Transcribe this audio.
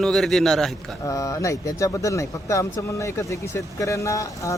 वगैरे देणार आहेत का? नाही, त्याच्याबद्दल नाही. फक्त आमचं म्हणणं एकच आहे की शेतकऱ्यांना.